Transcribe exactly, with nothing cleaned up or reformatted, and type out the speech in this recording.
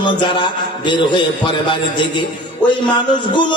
যারা বের হয়ে পড়ে বাড়ি থেকে, ওই মানুষগুলো।